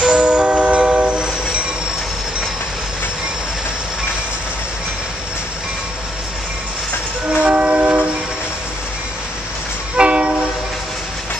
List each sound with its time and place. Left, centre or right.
0.0 s train: right
7.2 s train: right
9.9 s train: right